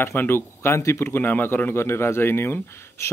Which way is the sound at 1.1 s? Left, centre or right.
Left.